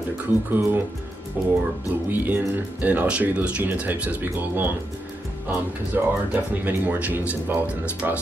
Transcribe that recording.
Cuckoo or Blue Wheaten, and I'll show you those genotypes as we go along, because there are definitely many more genes involved in this process.